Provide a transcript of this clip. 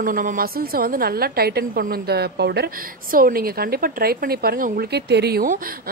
நம்ம மசில்ஸை வந்து நல்லா டைட்டன் பண்ணும் இந்த பவுடர். ஸோ நீங்கள் கண்டிப்பாக ட்ரை பண்ணி பாருங்கள், உங்களுக்கே தெரியும்.